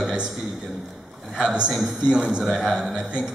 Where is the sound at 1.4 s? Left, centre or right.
Centre.